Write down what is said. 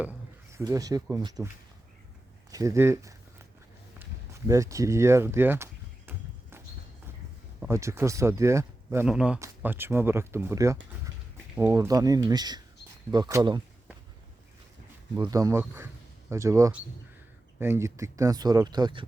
Şuraya şey koymuştum. Kedi belki yer diye, acıkırsa diye ben ona açma bıraktım buraya. O oradan inmiş. Bakalım. Buradan bak. Acaba ben gittikten sonra bir tane.